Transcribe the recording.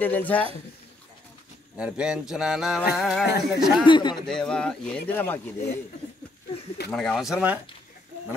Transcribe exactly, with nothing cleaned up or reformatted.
తెలుసా? నడిపించునా మన దేవా. ఏందిరా మాకు ఇది, మనకు అవసరమా?